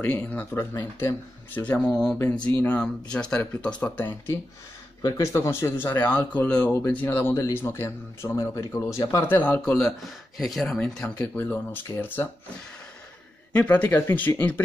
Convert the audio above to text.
Naturalmente, se usiamo benzina bisogna stare piuttosto attenti. Per questo consiglio di usare alcol o benzina da modellismo, che sono meno pericolosi, a parte l'alcol, che chiaramente anche quello non scherza. In pratica il